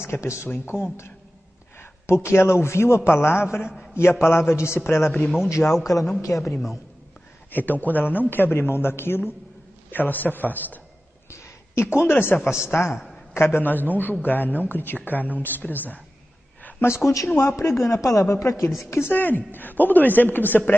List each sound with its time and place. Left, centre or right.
0.0 s a man's voice: left
1.8 s a man's voice: left
5.2 s a man's voice: centre
5.9 s a woman's voice: left
7.5 s speech: left
11.2 s a man's voice: left
12.5 s a man's voice: centre
13.3 s speech: left
16.8 s a man's voice: left
18.3 s a man's voice: left
19.1 s speech: left